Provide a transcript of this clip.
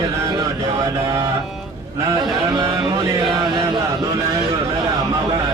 Gacchantu devatā, saddhammaṃ munirājassa suṇantu saggamokkhadaṃ.